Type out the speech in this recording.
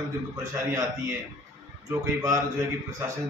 जिनको परेशानियाँ आती हैं, जो कई बार जो है कि प्रशासन।